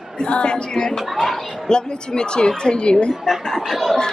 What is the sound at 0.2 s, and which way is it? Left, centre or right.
Speech, left.